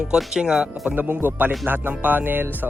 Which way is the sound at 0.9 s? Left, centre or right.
Right.